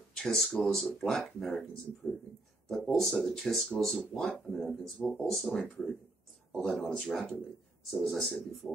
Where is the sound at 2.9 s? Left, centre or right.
Centre.